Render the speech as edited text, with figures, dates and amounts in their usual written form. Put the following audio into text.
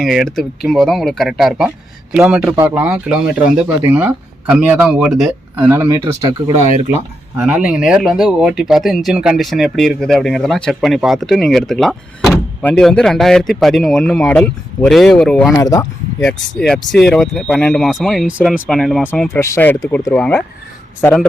நீங்கள் எடுத்து விற்கும் போதும் உங்களுக்கு கரெக்டாக இருக்கும். கிலோமீட்டர் பார்க்கலாம்னா கிலோமீட்டர் வந்து பார்த்தீங்கன்னா கம்மியாக தான் ஓடுது. அதனால் மீட்டர் ஸ்டக்கு கூட ஆயிருக்கலாம். அதனால் நீங்கள் நேரில் வந்து ஓட்டி பார்த்து இன்ஜின் கண்டிஷன் எப்படி இருக்குது அப்படிங்கிறதெல்லாம் செக் பண்ணி பார்த்துட்டு நீங்கள் எடுத்துக்கலாம். வண்டி வந்து 2011 மாடல், ஒரே ஒரு ஓனர் தான். எஃப்சி 12 மாதமும் இன்சூரன்ஸ் 12 மாதமும் ஃப்ரெஷ்ஷாக எடுத்து கொடுத்துருவாங்க. சரண்டர்.